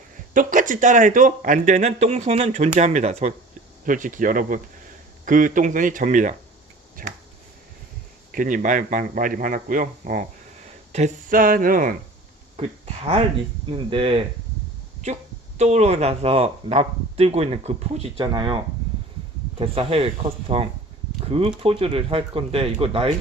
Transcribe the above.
똑같이 따라해도 안 되는 똥손은 존재합니다. 솔직히 여러분, 그 똥손이 접니다. 자, 괜히 말이 많았고요. 데싸는 그 달 있는데 쭉 떠올라서 납 들고 있는 그 포즈 있잖아요. 데싸 해외 커스텀 그 포즈를 할 건데 이거.